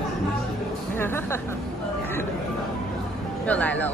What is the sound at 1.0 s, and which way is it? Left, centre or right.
Music, centre.